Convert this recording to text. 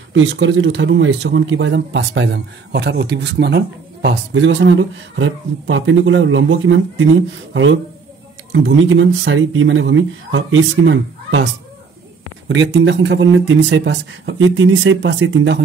তো স্কোৱাৰটো যদি উঠাই দিওঁ, মই এইচৰ সমান কি পাই যাম? 5 পাই যাম। অৰ্থাৎ অতিভুজ কিমান হ'ল? 5। বুজি পাইছা নহয় এইটো? অৰ্থাৎ পাৰপেণ্ডিকুলাৰ লম্ব কিমান? 3, আৰু ভূমি কিমান? 4, বি মানে ভূমি, আৰু এইচ কিমান? 5। গতিকে তিনিটা সংখ্যা পালে 3, 4, 5। আৰু এই 3, 4, 5 এই তিনিটা।